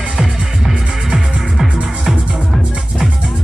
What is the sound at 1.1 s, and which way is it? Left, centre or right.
Music, right.